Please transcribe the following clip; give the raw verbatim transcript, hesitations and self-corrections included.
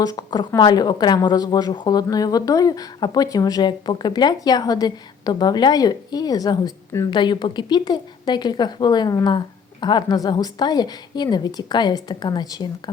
Ложку крохмалю окремо розвожу холодною водою, а потім вже як покиплять ягоди, додаю і загуст... даю покипіти декілька хвилин, вона гарно загустає і не витікає ось така начинка.